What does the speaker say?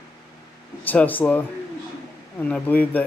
Tesla, and I believe the